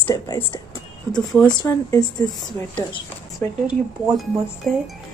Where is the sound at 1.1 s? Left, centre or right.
Centre.